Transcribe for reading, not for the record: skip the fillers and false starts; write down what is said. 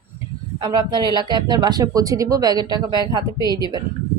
আমরা আপনার এলাকায় আপনার বাসায় পৌঁছে দিব, ব্যাগের টাকা ব্যাগ হাতে পেয়ে দিবেন।